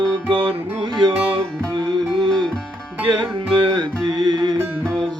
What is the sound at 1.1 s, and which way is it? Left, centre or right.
Music, right.